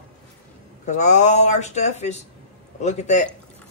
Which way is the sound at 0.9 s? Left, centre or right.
Left.